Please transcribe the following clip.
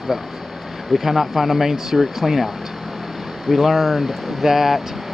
Valve. We cannot find a main sewer cleanout. We learned that